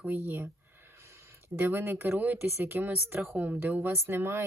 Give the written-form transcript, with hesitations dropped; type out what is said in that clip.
Ви є, де ви не керуєтесь якимось страхом, де у вас немає.